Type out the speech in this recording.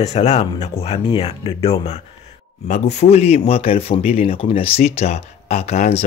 Es Salaam na kuhamia Dodoma. Magufuli mwaka 2016 akaanza.